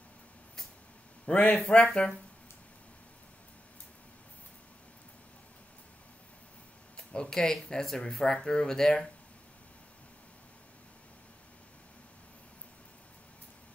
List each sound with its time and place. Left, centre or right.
1.2 s speech: left
7.0 s speech: centre